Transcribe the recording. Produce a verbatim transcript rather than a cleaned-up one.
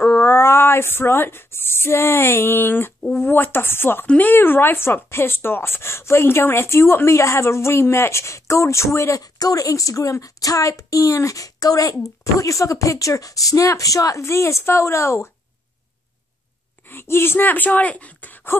Ryfront saying, what the fuck? Me and Ryfront pissed off. Ladies and gentlemen, if you want me to have a rematch, go to Twitter, go to Instagram, type in, go to, put your fucking picture, snapshot this photo. You just snapshot it, hook.